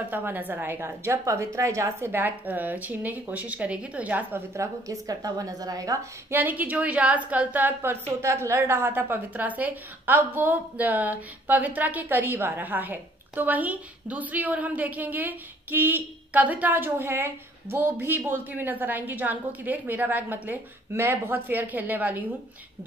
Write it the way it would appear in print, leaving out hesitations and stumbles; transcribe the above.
करता हुआ नजर आएगा। जब पवित्रा एजाज से बैग छीनने की कोशिश करेगी तो एजाज पवित्रा को किस करता हुआ नजर आएगा। यानी कि जो एजाज कल तक परसों तक लड़ रहा था पवित्रा से, अब वो पवित्रा के करीब आ रहा है। तो वहीं दूसरी ओर हम देखेंगे कि कविता जो है वो भी बोलती हुई नजर आएंगी जान को कि देख मेरा बैग मत ले, मैं बहुत फेयर खेलने वाली हूँ।